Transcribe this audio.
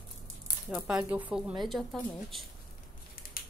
Eu apaguei o fogo imediatamente.